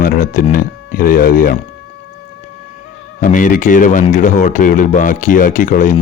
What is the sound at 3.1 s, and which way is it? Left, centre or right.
Speech, left.